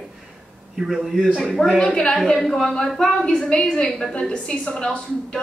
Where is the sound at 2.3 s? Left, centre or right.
Centre.